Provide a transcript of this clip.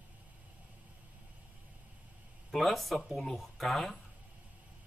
Plus 10K.